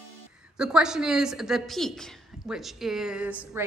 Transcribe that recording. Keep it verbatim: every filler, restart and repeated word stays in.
The question is the peak, which is right.